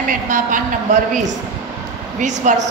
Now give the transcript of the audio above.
અસાઇનમેન્ટમાં PAN number 20 20 પર.